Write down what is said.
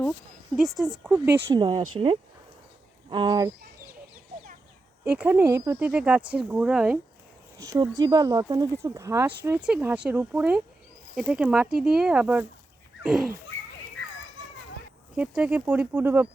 Distance খুব বেশি নয় আসলে। আর এখানে প্রতিটা গাছের গোড়ায় সবজি বা লতানো কিছু ঘাস রয়েছে, ঘাসের উপরে এটাকে মাটি দিয়ে আবার ক্ষেতটাকে পরিপূর্ণ বা।